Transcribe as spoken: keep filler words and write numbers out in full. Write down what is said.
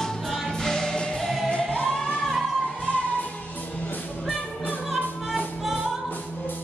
Bless the Lord, my soul.